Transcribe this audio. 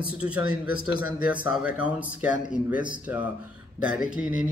Institutional investors and their sub accounts can invest directly in any